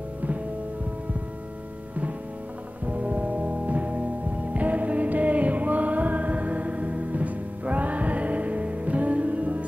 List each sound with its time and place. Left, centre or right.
2.9 s music: right